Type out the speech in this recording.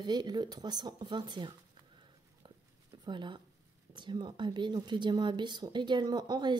Avez le 321. Voilà, diamant AB. Donc les diamants AB sont également en résine.